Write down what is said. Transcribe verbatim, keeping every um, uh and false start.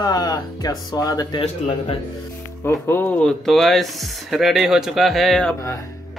क्या स्वाद टेस्ट लग रहा है। ओहो, तो गाइस रेडी हो चुका है अब।